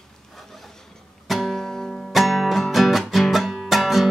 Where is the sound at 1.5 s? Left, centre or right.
Centre.